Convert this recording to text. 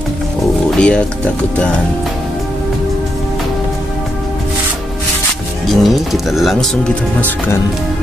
Oh, dia ketakutan. Gini, kita langsung kita masukkan.